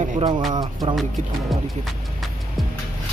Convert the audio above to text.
Kurang dikit, kurang dikit.